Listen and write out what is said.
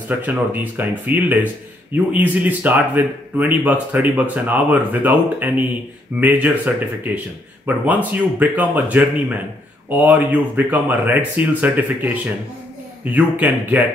Construction or these kind field is you easily start with 20 bucks, 30 bucks an hour without any major certification. But once you become a journeyman or you've become a Red Seal certification, you can get